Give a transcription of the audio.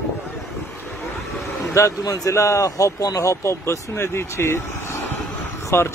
دا دوه منزله hop on hop off بسونه دي چې. ښار.